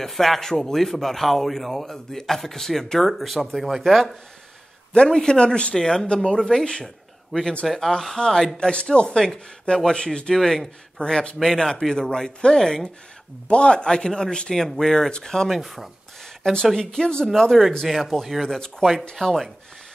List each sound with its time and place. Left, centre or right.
0.0 s speech: centre
4.9 s speech: centre
5.8 s speech: centre
6.0 s speech: left
6.4 s speech: centre
7.3 s speech: centre
8.5 s speech: centre
9.2 s speech: centre
13.5 s speech: left
15.6 s speech: centre
16.8 s speech: centre
18.4 s speech: centre